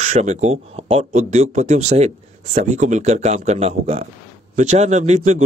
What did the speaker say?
श्रमिकों और उद्योगपतियों सहित सभी को मिलकर काम करना होगा। विचार नवनीत में।